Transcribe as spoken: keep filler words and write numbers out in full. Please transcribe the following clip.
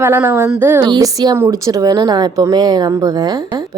வேலை நான் வந்து ஈஸியாக முடிச்சிருவேன்னு நான் எப்போவுமே நம்புவேன்.